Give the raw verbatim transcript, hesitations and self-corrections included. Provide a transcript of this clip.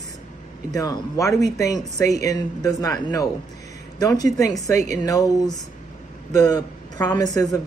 Dumb? Why do we think Satan does not know? Don't you think Satan knows the promises of